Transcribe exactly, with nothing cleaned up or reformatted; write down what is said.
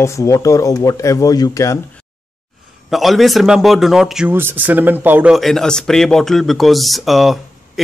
Of water or whatever you can. Now always remember, do not use cinnamon powder in a spray bottle because uh,